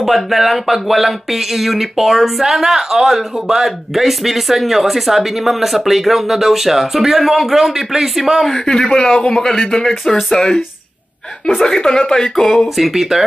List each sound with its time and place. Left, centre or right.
0.0 s speech: centre
8.5 s speech: centre
12.7 s speech: centre